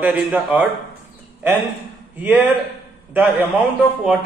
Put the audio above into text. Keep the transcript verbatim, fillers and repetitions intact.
In the earth, and here the amount of water.